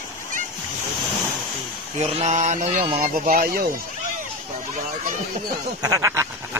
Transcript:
Pure na ano yun, mga babae yun. Babae talaga yun.